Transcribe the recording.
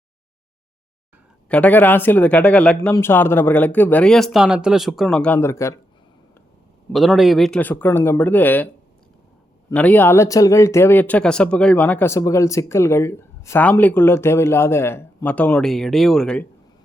கடக ராசி அல்லது கடக லக்னம் சார்ந்த நபர்களுக்கு விரயஸ்தானத்தில் சுக்கிரன் உட்கார்ந்திருக்கார். புதனுடைய வீட்டில் சுக்கிரனுங்கும் பொழுது நிறைய அலைச்சல்கள், தேவையற்ற கசப்புகள், மனக்கசப்புகள், சிக்கல்கள், ஃபேமிலிக்குள்ளே தேவையில்லாத மற்றவங்களுடைய இடையூறுகள்.